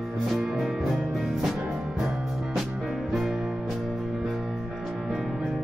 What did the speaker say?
(no speech)